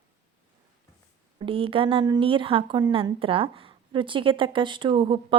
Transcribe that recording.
ನೋಡಿ, ಈಗ ನಾನು ನೀರು ಹಾಕೊಂಡ ನಂತರ ರುಚಿಗೆ ತಕ್ಕಷ್ಟು ಉಪ್ಪು.